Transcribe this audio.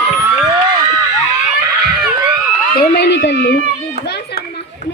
ఏమైంది తల్లి? Big boss అమ్మ.